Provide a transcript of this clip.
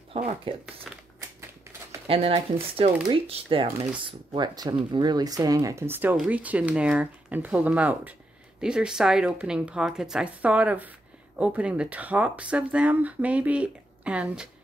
pockets. And then I can still reach them, is what I'm really saying. I can still reach in there and pull them out. These are side opening pockets. I thought of opening the tops of them maybe and